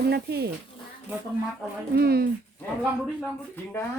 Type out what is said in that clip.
นะพี่ เราต้องมัดเอาไว้ อืม ลองดูดิลองดูดิ พิงได้